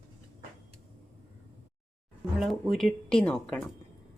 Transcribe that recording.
നമ്മൾ ഉരുട്ടി നോക്കണം.